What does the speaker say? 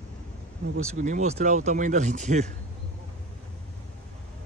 Não consigo nem mostrar o tamanho dela inteira.